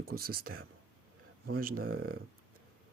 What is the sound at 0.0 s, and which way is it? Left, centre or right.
Speech, right.